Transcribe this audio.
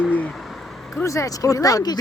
Отак, Кружечки, біленькі.